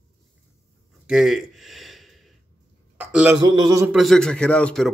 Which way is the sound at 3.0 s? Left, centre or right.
Centre.